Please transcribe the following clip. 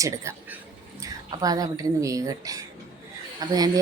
എടുക്കാം. അപ്പോൾ അത് അവിടെ ഇരുന്ന് വേകട്ടെ. അപ്പോൾ ഞാൻ.